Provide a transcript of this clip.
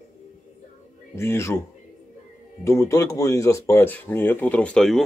Вижу. Думаю, только бы не заспать. Нет, утром встаю.